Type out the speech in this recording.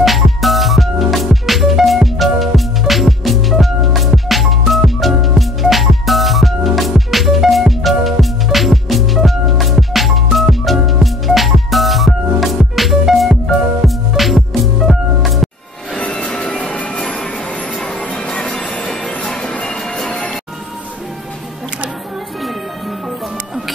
(no speech)